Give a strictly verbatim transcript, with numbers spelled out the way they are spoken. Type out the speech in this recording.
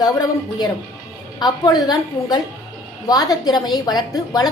கௌரவம் உயரும். அப்பொழுதுதான் உங்கள் வாதத் திறமையை வளர்த்து வழக்கு.